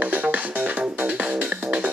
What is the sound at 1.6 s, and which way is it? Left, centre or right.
Music, centre.